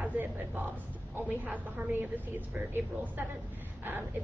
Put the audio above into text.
it, but Bob's only has the Harmony of the Seas for April 7th.